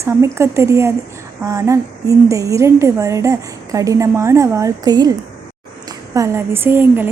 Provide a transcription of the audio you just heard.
சமைக்க தெரியாது. ஆனால் இந்த 2 வருட கடினமான வாழ்க்கையில் பல விஷயங்களை.